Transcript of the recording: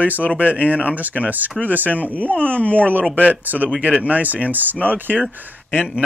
A little bit, and I'm just going to screw this in one more little bit so that we get it nice and snug here. And